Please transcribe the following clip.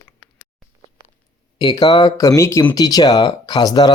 एका कमी किमतीच्या खासदारा.